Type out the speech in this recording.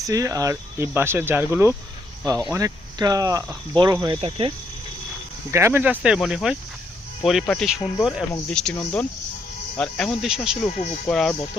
আর এই বাঁশের ঝাড়গুলো অনেকটা বড় হয়ে থাকে। গ্রামীণ রাস্তায় মনে হয় পরিপাটি সুন্দর এবং দৃষ্টিনন্দন, আর এমন দৃশ্য আসলে উপভোগ করার মতো।